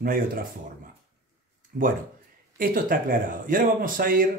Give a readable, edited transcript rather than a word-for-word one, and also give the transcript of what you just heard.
No hay otra forma. Bueno, esto está aclarado. Y ahora vamos a ir.